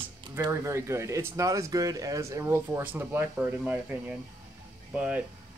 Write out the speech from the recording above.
Very, very good. It's not as good as Emerald Forest and the Blackbird, in my opinion, but